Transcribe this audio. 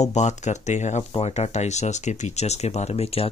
और बात करते हैं अब टोयोटा टाइसर के फीचर्स के बारे में, क्या।